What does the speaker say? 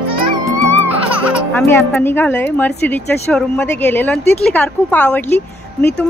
आम्ही आता निघालोय मर्सिडीजच्या शोरूम मध्ये गेलेलो आणि तिथली कार खूप आवडली. मी.